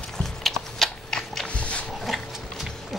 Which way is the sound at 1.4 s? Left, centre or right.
Left.